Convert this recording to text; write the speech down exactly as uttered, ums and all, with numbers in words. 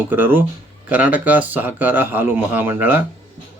ನೌಕರರು, ಕರ್ನಾಟಕ ಸಹಕಾರ ಹಾಲು ಮಹಾಮಂಡಳ.